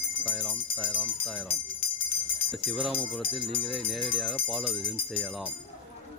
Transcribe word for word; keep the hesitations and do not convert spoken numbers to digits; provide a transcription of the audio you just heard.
சாய்ராம், சாய்ராம், சாய்ராம். சிவராமபுரத்தில் நீங்களே நேரடியாக பால் அபிஷேகம் செய்யலாம்.